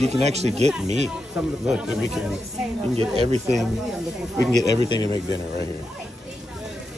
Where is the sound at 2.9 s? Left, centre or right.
Centre.